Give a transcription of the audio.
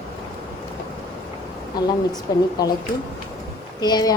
நல்லா மிக்ஸ் பண்ணி கலக்கி தேவையான.